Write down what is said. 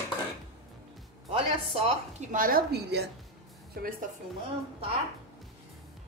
Olha só que maravilha. Deixa eu ver se tá filmando, tá?